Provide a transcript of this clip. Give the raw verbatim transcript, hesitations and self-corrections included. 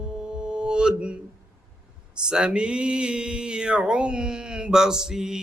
Samiun বাসীর।